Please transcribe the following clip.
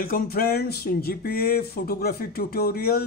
Welcome friends in GPA photography tutorial.